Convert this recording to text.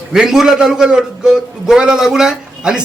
वेंगुर्ला तालुका गोव्याला लागून आहे आणि.